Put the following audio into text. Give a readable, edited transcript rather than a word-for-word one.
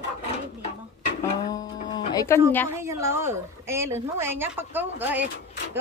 Ồ, ấy con nhà. Ê, lửa nó em nhắc bắt câu rồi.